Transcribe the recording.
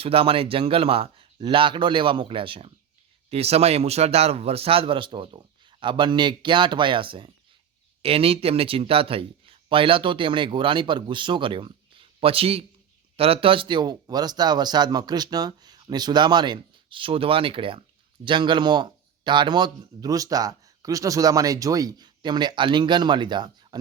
સુદામાને જંગલમાં લાકડો લેવા મોકલ્યા છે. તે સમયે મુસળધાર વરસાદ વરસતો હતો. આ બંને ક્યાં અટવાયા હશે એની તેમને ચિંતા થઈ. પહેલાં તો તેમણે ગોરાણી પર ગુસ્સો કર્યો. પછી તરત જ તેઓ વરસતા વરસાદમાં કૃષ્ણ અને સુદામાને શોધવા નીકળ્યા. જંગલમાં ટાઢમાં ધ્રુજતા કૃષ્ણ સુદામાને જોઈ તેમણે આલિંગનમાં લીધા.